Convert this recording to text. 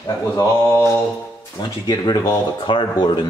That was all, once you get rid of all the cardboard and